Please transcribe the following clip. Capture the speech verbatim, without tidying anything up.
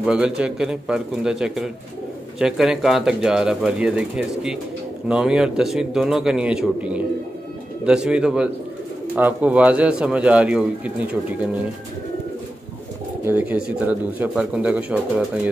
बगल चेक करें, पर कुंदा चेक करें, चेक करें कहाँ तक जा रहा है पर। ये देखें इसकी नौवीं और दसवीं दोनों कनियाँ छोटी हैं। दसवीं तो बस आपको वाज़ेह समझ आ रही होगी कितनी छोटी कनी है। ये देखिए इसी तरह दूसरे पर कुंदा का शौक करवाता हूँ। ये।